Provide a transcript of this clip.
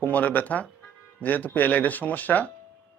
কোমরে ব্যথা, যেহেতু পিএলআইডির সমস্যা।